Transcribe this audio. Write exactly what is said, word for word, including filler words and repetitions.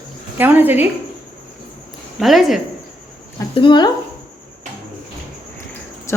কেমন হয়েছে রিক? ভালো হয়েছে? আর তুমি বলো।